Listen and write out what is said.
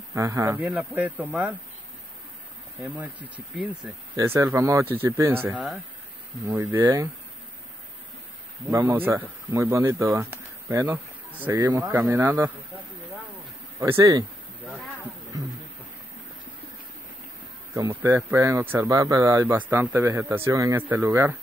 Ajá. También la puede tomar. Tenemos el chichipince. Ese es el famoso chichipince. Ajá. Muy bien. Muy Vamos bonito. A, muy bonito, va. Bueno, seguimos caminando. Hoy sí. Como ustedes pueden observar, ¿verdad? Hay bastante vegetación en este lugar.